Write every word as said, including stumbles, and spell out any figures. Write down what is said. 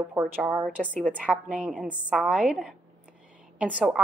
Pour jar to see what's happening inside. And so